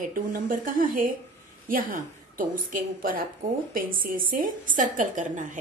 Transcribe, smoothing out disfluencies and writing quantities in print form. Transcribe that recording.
2 number कहाँ है? यहाँ। तो उसके ऊपर आपको पेंसिल से सर्कल करना है।